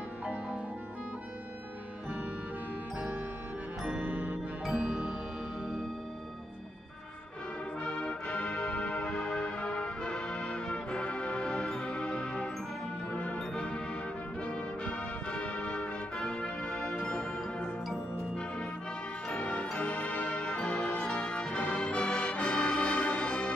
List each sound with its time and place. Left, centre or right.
4.0 s music: right
4.7 s music: centre
7.8 s music: centre
14.4 s brass instrument: centre
17.0 s music: centre
19.2 s music: centre